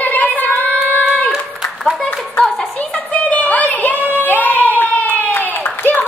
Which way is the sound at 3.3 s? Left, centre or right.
Left.